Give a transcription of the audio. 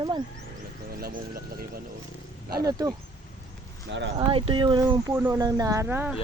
Naman. Namumulaklak yung ano. Ano to? Nara. Ah, ito yung puno ng nara.